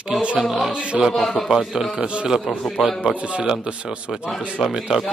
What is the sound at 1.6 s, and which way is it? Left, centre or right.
Speech, centre.